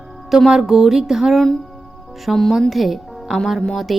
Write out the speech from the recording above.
তোমার গৌরিক ধারণ সম্বন্ধে আমার মত।